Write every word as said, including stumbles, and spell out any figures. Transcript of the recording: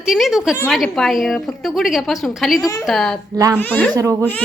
ती नाही दुखत माझे पाय, फक्त गुडघ्यापासून खाली दुखतात. लहानपणी सर्व गोष्टी.